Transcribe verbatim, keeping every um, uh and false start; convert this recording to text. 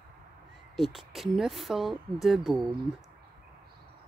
Ik knuffel de boom.